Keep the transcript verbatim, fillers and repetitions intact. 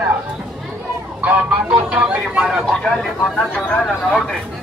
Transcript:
Con mango, choclo y maracuyá, limón natural a la orden.